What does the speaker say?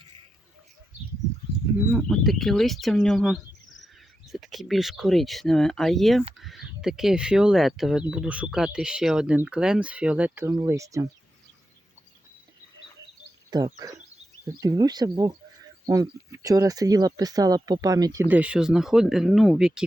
Ну, от таке листя в нього, це таке більш коричневе, а є таке фіолетове. Буду шукати ще один клен з фіолетовим листям. Так, дивлюся, бо он вчора сиділа, писала по пам'яті, де що знаходить, ну, в які.